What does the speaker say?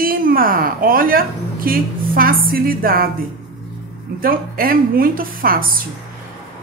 Cima. Olha que facilidade. Então, é muito fácil.